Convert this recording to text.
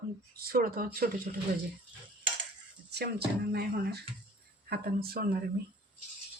सोडतो आहोत छोटे छोटे भजे. चमच्यानं नाही होणार, हातानं सोडणार आहे मी.